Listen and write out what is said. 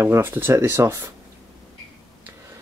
I'm going to have to take this off.